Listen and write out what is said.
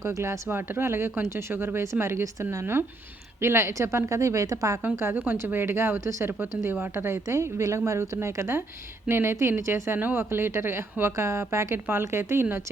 ఒక glass water అలాగే కొంచెం షుగర్ వేసి మరిగిస్తున్నాను. ఇలా చెప్పాను కదా, ఇవైతే పాకం కాదు, కొంచెం వేడిగా అవుతూ సరిపోతుంది ఈ వాటర్ అయితే. ఇవి ఇలా మరుగుతున్నాయి కదా, నేనైతే ఇన్ని చేశాను. 1 లీటర్ ఒక ప్యాకెట్ పాలకైతే ఇన్ని వచ్చాయి.